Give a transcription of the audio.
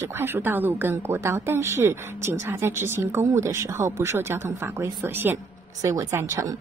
快速道路跟国道，但是警察在执行公务的时候不受交通法规所限，所以我赞成。